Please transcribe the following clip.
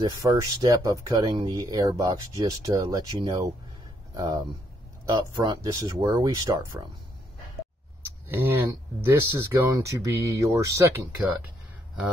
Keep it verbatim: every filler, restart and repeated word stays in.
The first step of cutting the airbox, just to let you know um, up front, this is where we start from. And this is going to be your second cut.